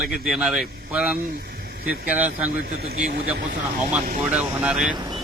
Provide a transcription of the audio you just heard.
लगेच देणार आहे. पण शेतकऱ्याला सांगू इच्छितो की उद्यापासून हवामान कोरडं होणार आहे.